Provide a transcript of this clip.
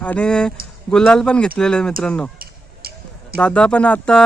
आणि गुलाल पण घेतलेले आहे मित्रांनो. दादा पण आता.